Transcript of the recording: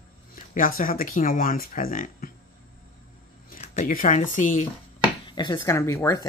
We also have the King of Wands present. But you're trying to see if it's going to be worth